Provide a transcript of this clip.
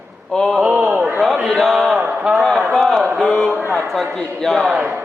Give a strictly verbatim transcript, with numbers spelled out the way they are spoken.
โอ้พระบิดาข้าเฝ้าดูหัตถกิจใหญ่